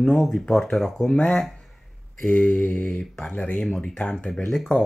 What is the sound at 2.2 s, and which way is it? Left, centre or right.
Mantra, left.